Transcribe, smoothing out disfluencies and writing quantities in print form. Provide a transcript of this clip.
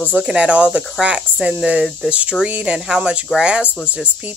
Was looking at all the cracks in the street and how much grass was just peeping.